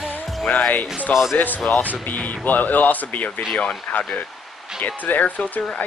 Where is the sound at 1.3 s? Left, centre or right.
Left.